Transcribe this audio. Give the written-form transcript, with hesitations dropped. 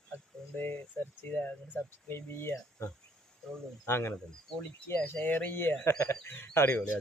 Account search ചെയ്താ അങ്ങനെ subscribe ചെയ്യുക. അത്രേ ഉള്ളൂ. അങ്ങനെ തന്നെ. പൊളിക്കുക, ഷെയർ ചെയ്യുക. അടിപൊളി.